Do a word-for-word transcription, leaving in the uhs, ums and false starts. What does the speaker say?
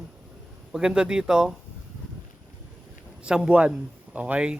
Maganda dito, isang buwan, okay?